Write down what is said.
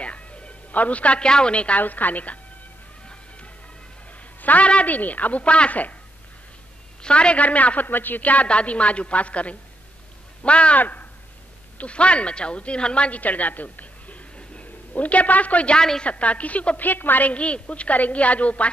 और उसका क्या होने का है उस खाने का। सारा दिन ही अब उपवास है, सारे घर में आफत मची, क्या दादी माँ आज उपवास कर रही, मार तूफान मचा। उस दिन हनुमान जी चढ़ जाते उनपे, उनके पास कोई जा नहीं सकता, किसी को फेंक मारेंगी, कुछ करेंगी, आज वो उपास।